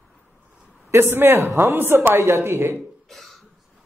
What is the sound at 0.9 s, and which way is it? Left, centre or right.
Speech, right.